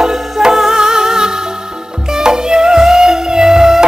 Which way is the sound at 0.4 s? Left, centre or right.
Centre.